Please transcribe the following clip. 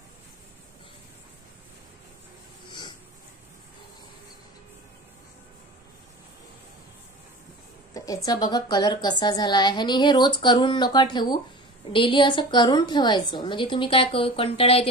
तर याचा बघा कलर कसा झाला आहे. आणि हे रोज करून नका ठेवू, डेली असं करून ठेवायचं, म्हणजे तुम्ही काय कंटाळा येते.